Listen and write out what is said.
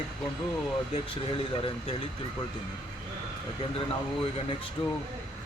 ಇಟ್ಕೊಂಡು ಅಧ್ಯಕ್ಷರು ಹೇಳಿದ್ದಾರೆ ಅಂತೇಳಿ ತಿಳ್ಕೊಳ್ತೀನಿ. ಯಾಕೆಂದರೆ ನಾವು ಈಗ ನೆಕ್ಸ್ಟು.